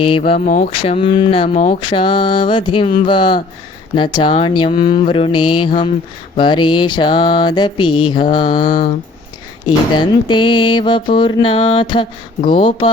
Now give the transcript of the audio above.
मोक्षं न मोक्षावधिं वा न चान्यं वृणेऽहं वरेशादपीह। इदन्ते वपुर्नाथ।